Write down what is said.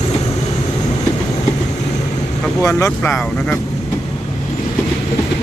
ขบวนรถเปล่านะครับ